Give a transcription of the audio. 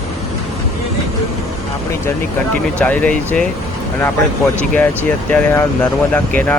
આપણી journey continue ચાલી રહી છે અને આપણે પહોંચી ગયા છીએ અત્યારે હાલ નર્મદા કેનાલ.